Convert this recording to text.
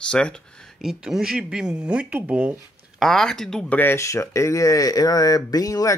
Certo? Um gibi muito bom. A arte do Breccia, ela é bem legal.